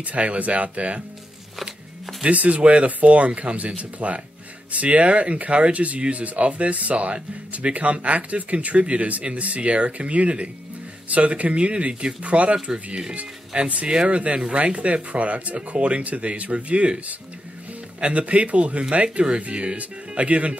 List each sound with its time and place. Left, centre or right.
0.0 s speech: right
2.2 s speech: right
12.7 s speech: centre
13.5 s speech: right
18.0 s speech: right